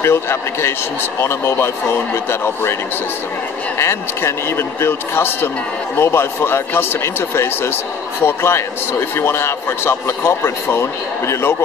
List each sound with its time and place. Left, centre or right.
0.0 s a man's voice: left
3.7 s a man's voice: left